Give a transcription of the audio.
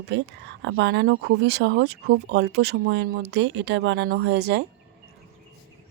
আর বানানো খুবই সহজ, খুব অল্প সময়ের মধ্যে এটা বানানো হয়ে যায়।